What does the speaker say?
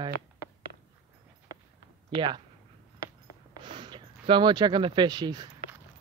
Yeah. So I'm gonna check on the fishies.